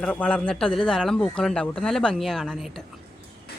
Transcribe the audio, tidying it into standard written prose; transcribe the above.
വളർന്നിട്ട് അതിൽ ധാരാളം പൂക്കളുണ്ടാവും കേട്ടോ. നല്ല ഭംഗിയാണ് കാണാനായിട്ട്.